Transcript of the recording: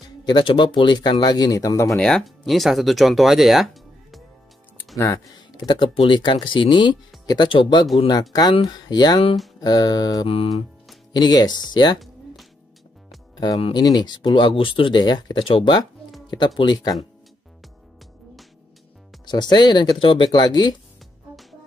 Kita coba pulihkan lagi nih teman-teman ya. Ini salah satu contoh aja ya. Nah, kita kepulihkan ke sini, kita coba gunakan yang ini guys ya. Ini nih 10 Agustus deh ya. Kita coba, kita pulihkan. Selesai dan kita coba back lagi.